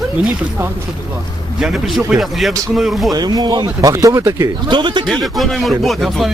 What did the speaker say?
Мені представтеся, будь ласка. Я не прийшов пояснити, я виконую роботу. А хто ви такий? Хто ви такі? Ми виконуємо роботу тут.